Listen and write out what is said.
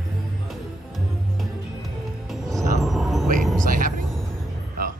So, wait, is something happening? Oh.